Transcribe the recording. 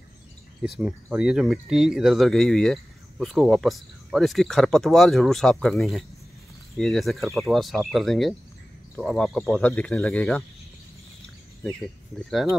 इसमें। और ये जो मिट्टी इधर उधर गई हुई है उसको वापस, और इसकी खरपतवार ज़रूर साफ़ करनी है। ये जैसे खरपतवार साफ़ कर देंगे तो अब आपका पौधा दिखने लगेगा। देखिए दिख रहा है ना।